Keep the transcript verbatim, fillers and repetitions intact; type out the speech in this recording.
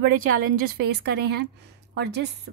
बड़े challenges face करे हैं और जिस।